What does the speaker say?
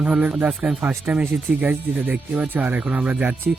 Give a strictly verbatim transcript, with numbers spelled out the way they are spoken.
হলের মধ্যে আজকে আমি ফার্স্ট টাইম এসেছি গাইস, যেটা দেখতে পাচ্ছ। আর এখন আমরা যাচ্ছি।